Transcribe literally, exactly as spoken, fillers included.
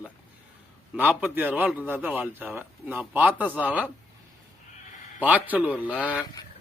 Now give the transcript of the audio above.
நாற்பத்தி ஆறு வால் இருந்தால் தான் வால் சாவை. நான் பார்த்த சாவை பாச்சலூரில்.